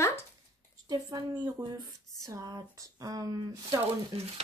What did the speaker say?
Stefanie Rüfzart. Da unten.